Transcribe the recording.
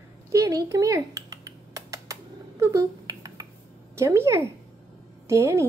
Danny, come here. Boo boo. Come here. Danny.